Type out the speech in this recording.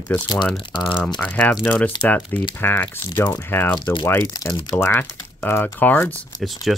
This one. I have noticed that the packs don't have the white and black cards. It's just